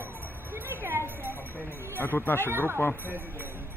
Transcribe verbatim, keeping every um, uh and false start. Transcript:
А тут наша группа.